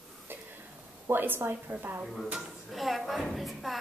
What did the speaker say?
What is Viper about? Viper is about